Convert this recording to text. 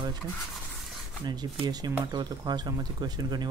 છે અને જીપીએસસી માટે તો ખાસ આમાંથી ક્વેશ્ચન ઘણી.